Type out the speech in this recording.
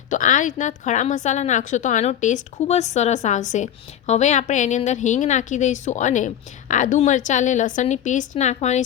તો આ રીતના ખડા મસાલા નાખશો તો આનો ટેસ્ટ ખૂબ જ સરસ આવશે. હવે આપણે એની અંદર હિંગ નાખી દઈશું અને આદુ મરચાં અને લસણની પેસ્ટ નાખવાની.